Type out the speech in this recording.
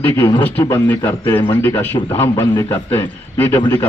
की यूनिवर्सिटी बंद नहीं करते, मंडी का शिवधाम बंद नहीं करते, पीडब्ल्यू का।